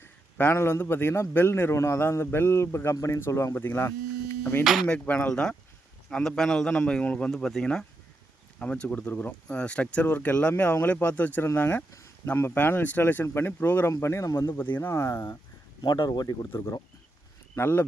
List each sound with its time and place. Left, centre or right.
0.0 s a man's voice: left
4.6 s speech: centre
4.9 s a man's voice: centre; by 14.3 s left
14.3 s speech: left
14.8 s a man's voice: left
15.8 s speech: left
16.5 s a man's voice: left